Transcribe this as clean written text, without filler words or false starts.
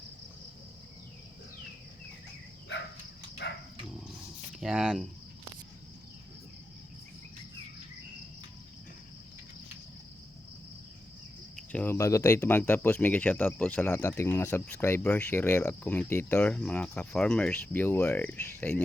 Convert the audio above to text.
Yan. So bago tayo magtapos, mega shoutout po sa lahat nating mga subscriber, sharer at commentator, mga ka-farmers, viewers sa inyo.